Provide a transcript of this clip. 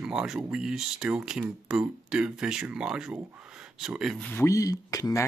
Module, we still can boot the vision module. So if we connect